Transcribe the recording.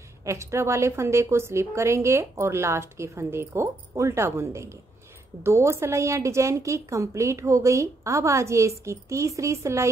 Extra वाले फंदे को स्लिप करेंगे और लास्ट के फंदे को उल्टा बुन देंगे। दो सिलाइयाँ डिजाइन की कंप्लीट हो गई। अब आ जाइए इसकी तीसरी सिलाई।